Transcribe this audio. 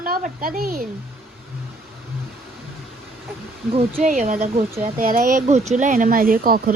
फटका देईल. घोचू आहे माझा घोचू. आता याला एक घोचूला आहे ना माझे कॉकरोच.